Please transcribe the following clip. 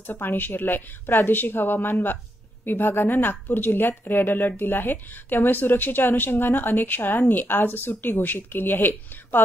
पाणी शिरलंय. प्रादेशिक हवामान विभागानं नागपूर जिल्ह्यात रेड अलर्ट दिला आहे. त्यामुळे सुरक्षेच्या अनुषंगानं अनेक शाळांनी आज सुट्टी घोषित केली आहे.